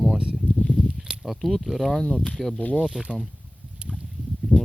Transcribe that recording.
Мосі. А тут реально таке болото там.